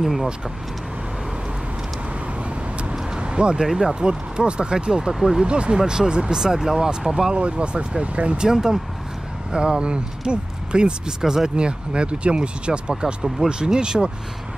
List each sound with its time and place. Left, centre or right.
0.0 s speech: centre
3.2 s vehicle: right
3.8 s speech: centre
7.3 s speech: right
8.4 s speech: centre
12.9 s speech: centre